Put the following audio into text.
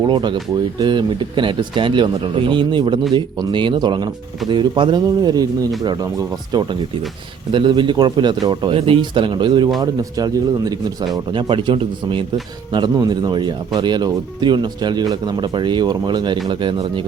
സ്കൂളോട്ടൊക്കെ പോയിട്ട് മിടുക്കനായിട്ട് സ്റ്റാൻഡിൽ വന്നിട്ടുണ്ട്. ഇനി ഇന്ന് ഇവിടുന്ന് ഒന്നേന്ന് തുടങ്ങണം. അപ്പോൾ ഒരു 11 മണി വരെ ഇരുന്ന് കഴിഞ്ഞപ്പോഴാട്ടോ നമുക്ക് ഫസ്റ്റ് ഓട്ടം കിട്ടിയത്. എന്തായാലും ഇത് വലിയ കുഴപ്പമില്ലാത്തൊരു ഓട്ടോ. ഇത് ഈ സ്ഥലം കണ്ടോ, ഇത് ഒരുപാട് നൊസ്റ്റാൾജികൾ തന്നിരിക്കുന്ന ഒരു സ്ഥലം കേട്ടോ. ഞാൻ പഠിച്ചുകൊണ്ടിരുന്ന സമയത്ത് നടന്നു വന്നിരുന്ന വഴിയാണ്. അപ്പോൾ അറിയാലോ, ഒത്തിരി നൊസ്റ്റാൾജികളൊക്കെ നമ്മുടെ പഴയ ഓർമ്മകളും കാര്യങ്ങളൊക്കെ നിറഞ്ഞിരിക്കുന്ന.